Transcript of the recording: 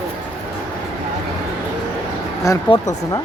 হ্যাঁ, পড়তেছে না।